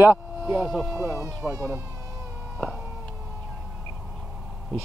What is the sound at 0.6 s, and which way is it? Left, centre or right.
Speech, centre.